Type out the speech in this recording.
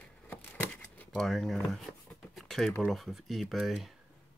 Buying a cable off of eBay.